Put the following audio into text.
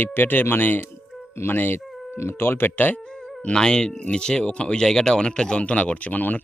এই পেটে মানে মানে তল পেটটায় নাইয়ের নিচে ওই জায়গাটা অনেকটা যন্ত্রণা করছে, মানে অনেকটা।